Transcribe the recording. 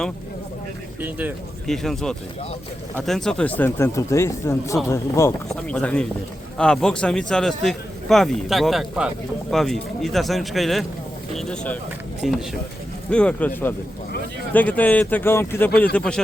5 dych. 50 zł. A ten co to jest ten tutaj? Ten co to jest? Bok. Samica. Bo tak nie widzę. A, bok samica, ale z tych pawi. bok, Tak, tak, par. Pawik. I ta samiczka ile? 5 dyszek. 5 dyszek. Był akurat przypadek. Te gołąbki to po ile te posiadasz?